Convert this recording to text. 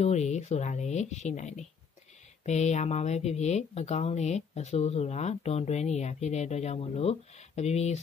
တွေဆိုတာလည်းရှိနိုင်တယ်။ဘယ်အရာမှာပဲဖြစ်ဖြစ်အကောင်းနဲ့အဆိုးဆိုတာဒွန်တွဲနေတာဖြစ်တဲ့အတွက်ကြောင့်မလို့အပြည်ပြည်